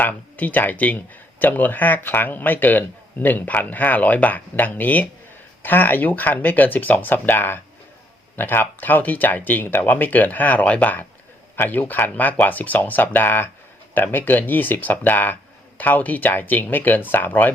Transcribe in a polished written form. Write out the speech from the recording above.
ตามที่จ่ายจริงจำนวน 5 ครั้งไม่เกิน 1,500 บาท ดังนี้ ถ้าอายุครรภ์ไม่เกิน 12 สัปดาห์ นะครับเท่าที่จ่ายจริงแต่ว่าไม่เกิน 500 บาท อายุครรภ์มากกว่า 12 สัปดาห์ แต่ไม่เกิน 20 สัปดาห์ เท่าที่จ่ายจริงไม่เกิน 300